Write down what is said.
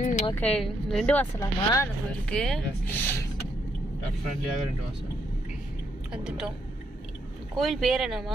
Okay, ரெண்டு வாசலாமா அந்த கோயிலுக்கு? டெஃபினெட்லியாகவே ரெண்டு வாசல். வந்துட்டோம். கோயில் பேர் என்னம்மா?